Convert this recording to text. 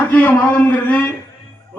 Karthigai மாதம்ங்கிறது.